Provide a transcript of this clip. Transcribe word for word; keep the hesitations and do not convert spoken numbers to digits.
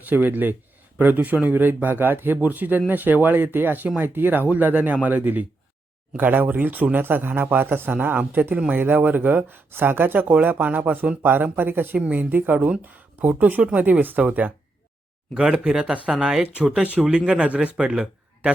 लक्ष वेधले. प्रदूषण विरहित भागात हे बुरशीजन्य शेवाळ येते अशी माहिती राहुल दादाने आम्हाला दिली. गडावरील चुन्याचा घाणा पाहत असताना आमच्यातील महिला वर्ग सागाच्या कोवळ्या पानापासून पारंपरिक अशी मेहंदी काढून फोटोशूटमध्ये व्यस्त होत्या. गड फिरत असताना एक छोटं शिवलिंग नजरेस पडलं. त्या.